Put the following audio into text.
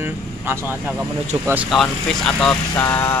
Langsung aja ke menuju ke Sekawan Fish atau bisa.